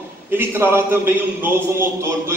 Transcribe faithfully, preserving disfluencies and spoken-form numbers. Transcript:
ele trará também um novo motor.